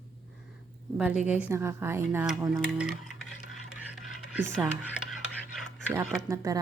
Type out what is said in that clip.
Bali guys, nakakain na ako ng isa. Si apat na pera.